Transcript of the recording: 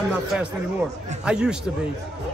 I'm not fast anymore. I used to be.